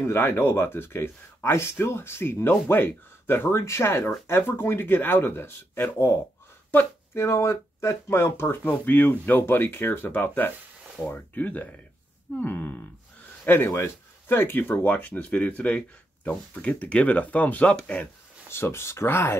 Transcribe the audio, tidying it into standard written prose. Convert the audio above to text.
That I know about this case. I still see no way that her and Chad are ever going to get out of this at all. But you know what? That's my own personal view. Nobody cares about that. Or do they? Anyways, thank you for watching this video today. Don't forget to give it a thumbs up and subscribe.